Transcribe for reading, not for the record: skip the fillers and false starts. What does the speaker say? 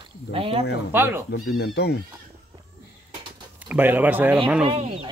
Don, ¿cómo se llama? Pablo. Don Pimentón. Vaya a lavarse ya las manos.